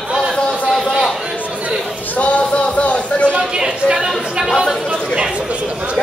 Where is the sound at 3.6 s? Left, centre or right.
Centre.